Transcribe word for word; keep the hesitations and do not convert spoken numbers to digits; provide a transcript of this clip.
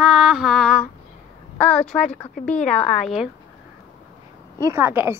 Ha ha. Oh, trying to copy me now, are you? You can't get as